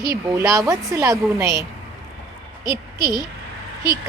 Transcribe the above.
बोलावंच लागू नये इतकी ही.